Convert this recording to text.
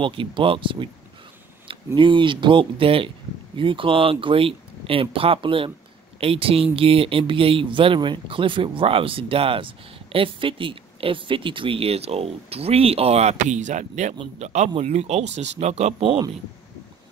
Milwaukee Bucks. News broke that UConn great and popular 18-year NBA veteran Clifford Robinson dies at 53 years old. 3 RIPs. That one, the other one, Luke Olson, snuck up on me.